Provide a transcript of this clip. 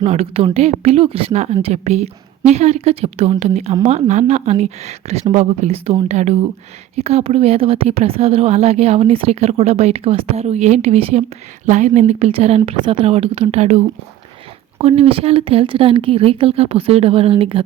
అడుగుతుంటే పిలువు కృష్ణ అని చెప్పి నిహారిక చెప్తూ ఉంటుంది. అమ్మ నాన్న అని కృష్ణబాబు పిలుస్తూ ఉంటాడు. ఇక అప్పుడు వేదవతి, ప్రసాదరావు అలాగే అవని శ్రీకర్ కూడా బయటికి వస్తారు. ఏంటి విషయం, లాయర్ని ఎందుకు పిలిచారని ప్రసాదరావు అడుగుతుంటాడు. కొన్ని విషయాలు తేల్చడానికి రీగల్గా ప్రొసీడ్ అవ్వాలని.